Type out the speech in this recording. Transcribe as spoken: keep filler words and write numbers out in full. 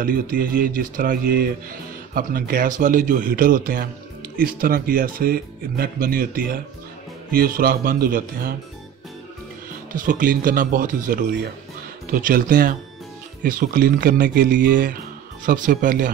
होती है। ये जिस तरह ये अपना गैस वाले जो हीटर होते हैं, इस तरह की ऐसे नट बनी होती है, ये सुराख बंद हो जाते हैं। तो इसको क्लीन करना बहुत ही ज़रूरी है। तो चलते हैं इसको क्लीन करने के लिए। सबसे पहले।